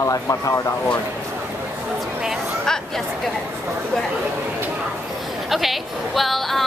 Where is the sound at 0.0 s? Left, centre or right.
Left.